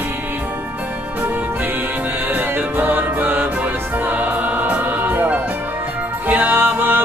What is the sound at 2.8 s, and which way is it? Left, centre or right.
Music, right.